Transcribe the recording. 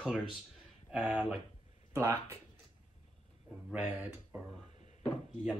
Colors like black, or red, or yellow.